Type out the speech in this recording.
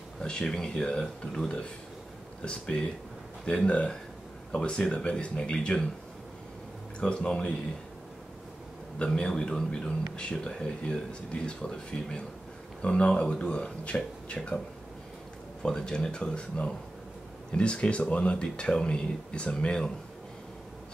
Shaving here to do the spay, then I would say the vet is negligent, because normally the male we don't shave the hair here. This is for the female. So now I will do a check up for the genitals now. In this case, the owner did tell me it's a male.